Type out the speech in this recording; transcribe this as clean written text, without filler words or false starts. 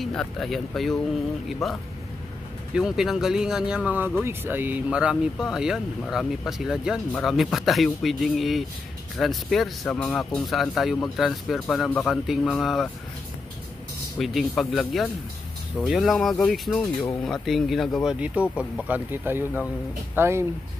At ayan pa yung iba. Yung pinanggalingan niya mga gawiks ay marami pa. Ayan, marami pa sila dyan. Marami pa tayong pwedeng i-transfer sa mga kung saan tayo mag-transfer pa ng bakanting mga pwedeng paglagyan. So yun lang mga gawiks, no, yung ating ginagawa dito pag bakante tayo ng time.